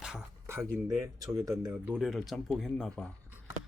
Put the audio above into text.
닭인데 저기다 내가 노래를 짬뽕 했나봐.